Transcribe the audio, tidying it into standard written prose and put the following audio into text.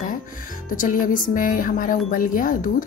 है। तो चलिए अब इसमें हमारा उबल गया दूध।